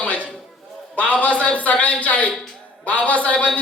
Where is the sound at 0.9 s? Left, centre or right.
Left.